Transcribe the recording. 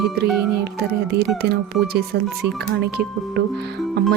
ಏನು ಹೇಳ್ತಾರೆ ಅದೇ ರೀತಿ ನಾವು ಪೂಜೆ ಸಲ್ಲಿಸಿ ಕಾಣಿಕೆ ಕೊಟ್ಟು ಅಮ್ಮನ.